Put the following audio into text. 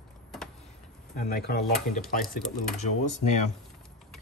And they kind of lock into place. They've got little jaws. Now,